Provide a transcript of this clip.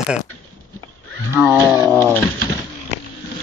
No.